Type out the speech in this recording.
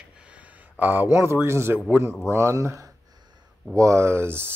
One of the reasons it wouldn't run was